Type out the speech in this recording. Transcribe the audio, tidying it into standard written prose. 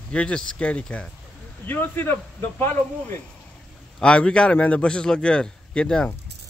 You're just scaredy cat. You don't see the palo moving. All right, we got it, man. The bushes look good. Get down.